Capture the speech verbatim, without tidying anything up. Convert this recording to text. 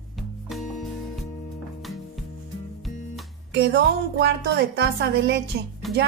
Quedó un cuarto de taza de leche. Ya.